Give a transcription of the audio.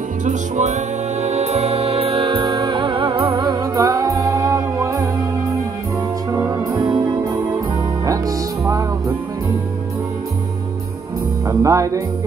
To swear that when you turned and smiled at me, a nightingale.